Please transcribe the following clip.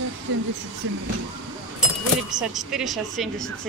77 рублей. Были 54, сейчас 77.